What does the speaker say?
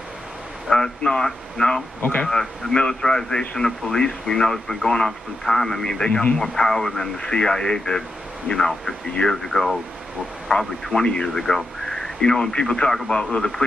It's not, no. Okay. The militarization of police, we know, has been going on for some time. I mean, they got more power than the CIA did, 50 years ago, well, probably 20 years ago. You know, when people talk about, well, the police